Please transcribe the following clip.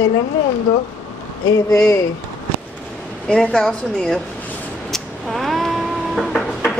Telemundo es de Estados Unidos. Ah.